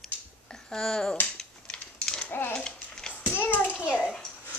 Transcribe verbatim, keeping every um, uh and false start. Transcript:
Oh. Sit on here.